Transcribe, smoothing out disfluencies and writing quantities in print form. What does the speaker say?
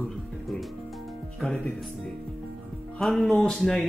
ルって引かれてですね、反応しない。